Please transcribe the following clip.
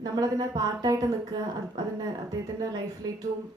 നമ്മളതിനെ പാർട്ടായിട്ട് നിൽക്കുക, അതിന്റെ അദ്ദേഹത്തിന്റെ ലൈഫിൽ ഏറ്റവും.